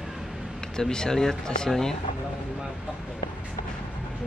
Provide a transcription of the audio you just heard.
Kita bisa lihat hasilnya.